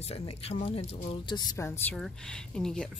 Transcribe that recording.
And they come on a little dispenser, and you get